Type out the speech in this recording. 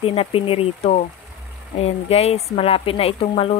Na pinirito. Ayan guys, malapit na itong maluto.